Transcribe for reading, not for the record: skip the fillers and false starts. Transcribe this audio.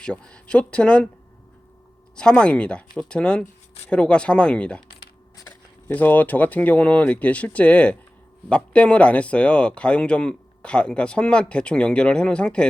쇼트는 사망입니다. 쇼트는 회로가 사망입니다. 그래서 저 같은 경우는 이렇게 실제 납땜을 안 했어요. 가용점 그러니까 선만 대충 연결을 해 놓은 상태에서.